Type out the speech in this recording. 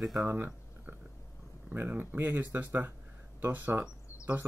Meidän miehistöstä. Tuossa.